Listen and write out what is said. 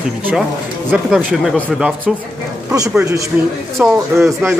Kiewicza. Zapytam się jednego z wydawców. Proszę powiedzieć mi, co znajdą